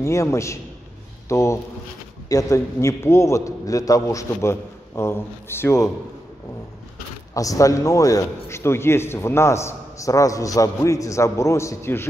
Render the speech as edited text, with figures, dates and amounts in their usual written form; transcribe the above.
Немощь, то это не повод для того, чтобы все остальное, что есть в нас, сразу забыть, забросить и жить.